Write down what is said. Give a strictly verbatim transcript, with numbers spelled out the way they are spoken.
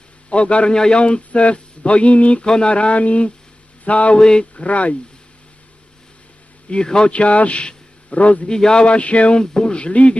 Ogarniające swoimi konarami cały kraj. I chociaż rozwijała się burzliwie,